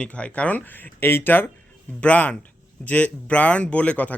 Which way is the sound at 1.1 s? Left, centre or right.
Left.